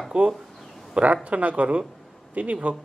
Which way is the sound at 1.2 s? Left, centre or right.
Right.